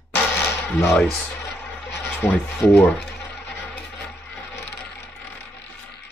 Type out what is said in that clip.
Nice. 24.